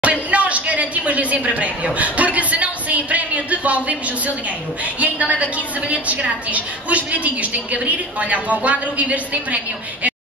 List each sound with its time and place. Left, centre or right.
0.0 s a sound: right
2.0 s speech: right
5.0 s a woman's voice: right